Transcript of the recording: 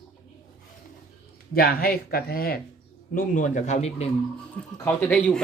อย่าให้กระแทกนุ่มนวลกับเขานิดนึง เขาจะได้อยู่